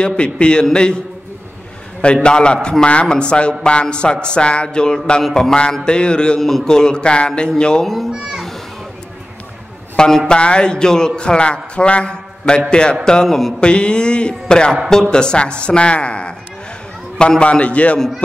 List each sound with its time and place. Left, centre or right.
0.0 s a man's voice: centre
2.2 s a man's voice: centre
7.8 s a child's voice: centre
8.1 s a child's voice: centre
9.9 s a man's voice: centre
13.6 s a man's voice: centre
17.4 s a man's voice: left